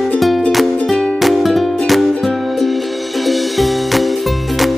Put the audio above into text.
(no speech)